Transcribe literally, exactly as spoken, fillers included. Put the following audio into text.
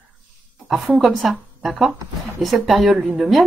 À fond comme ça, d'accord? Et cette période lune de miel,